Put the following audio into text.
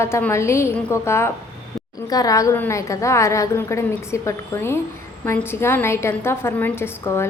తర్వాత మళ్ళీ ఇంకా రాగులు ఉన్నాయి కదా, ఆ రాగులను కూడా మిక్సీ పట్టుకొని మంచిగా నైట్ అంతా ఫర్మెంట్ చేసుకోవాలి.